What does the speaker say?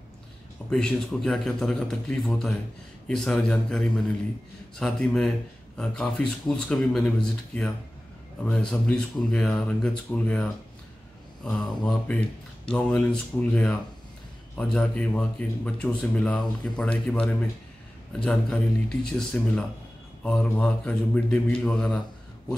और पेशेंट्स को क्या क्या तरह का तकलीफ़ होता है, ये सारा जानकारी मैंने ली। साथ ही मैं काफ़ी स्कूल्स का भी मैंने विज़िट किया। मैं सबरी स्कूल गया, रंगत स्कूल गया, वहाँ पे long island school गया और जाके वहाँ के बच्चों से मिला, उनके पढ़ाई के बारे में जानकारी ली, टीचर्स से मिला और वहाँ का जो mid day meal वगैरह वो।